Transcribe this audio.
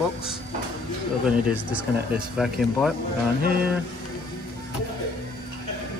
Box. What we're going to do is disconnect this vacuum pipe down here.